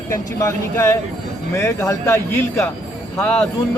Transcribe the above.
त्यांची मागणी काय आहे, मेळ घालता येईल का, हा अजून.